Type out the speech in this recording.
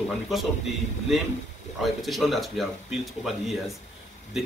And because of the name, our reputation that we have built over the years, the